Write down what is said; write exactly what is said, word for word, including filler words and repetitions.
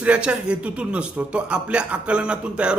दुसऱ्याच्या हेतूतून नसतो, तो आपल्या आकलनातून तयार.